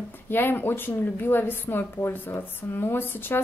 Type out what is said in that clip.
Я им очень любила весной пользоваться, но сейчас